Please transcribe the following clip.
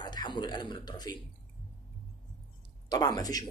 على تحمل الألم من الطرفين. طبعا مفيش.